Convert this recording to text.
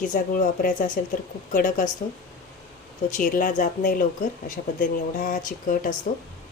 चिक्कीचा गूळ वापरायचा असेल तर खूप कडक असतो, तो चिरला जात नाही लवकर. अशा पद्धतीने एवढा चिकट असतो.